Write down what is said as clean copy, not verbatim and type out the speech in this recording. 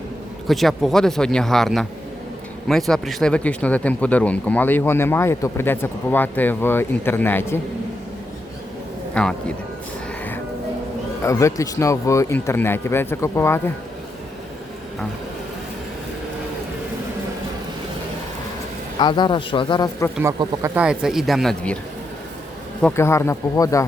Хоча погода сьогодні гарна. Ми сюди прийшли виключно за тим подарунком, але його немає, то прийдеться купувати в інтернеті. А, от їде. Виключно в інтернеті прийдеться купувати. А зараз що? Зараз просто Марко покатається і йдемо на двір. Поки гарна погода.